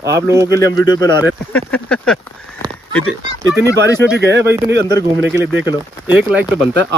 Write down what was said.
आप लोगों के लिए हम वीडियो बना रहे हैं। इतनी बारिश में भी गए भाई इतनी अंदर घूमने के लिए, देख लो। एक लाइक तो बनता है।